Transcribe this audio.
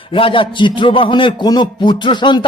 রাজা চিত্রবাহনের কোনো পুত্র সন্তান।